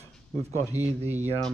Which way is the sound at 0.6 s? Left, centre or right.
Left.